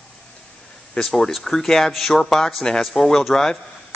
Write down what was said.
This Ford is crew cab, short box, and it has four-wheel drive.